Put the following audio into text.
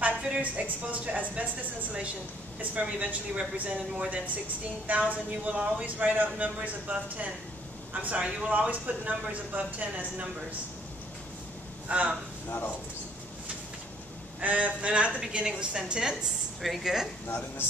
Pipefitters exposed to asbestos insulation. His firm eventually represented more than 16,000. You will always write out numbers above 10. I'm sorry, you will always put numbers above 10 as numbers. Not always. They're not at the beginning of the sentence. Very good. Not in a